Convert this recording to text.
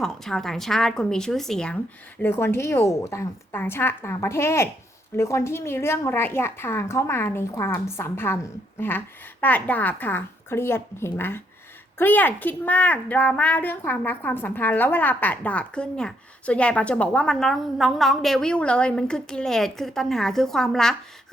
ของชาวต่างชาติ คนมีชื่อเสียง หรือคนที่อยู่ต่างชาติต่างประเทศ หรือคนที่มีเรื่องระยะทางเข้ามาในความสัมพันธ์นะคะแปดดาบค่ะ เครียดเห็นไหม เครียดคิดมากดราม่าเรื่องความรักความสัมพันธ์ แล้วเวลาแปดดาบขึ้นเนี่ย ส่วนใหญ่ปาจะบอกว่ามันน้องน้องน้อง Devil เลย มันคือกิเลสคือตัณหาคือความรัก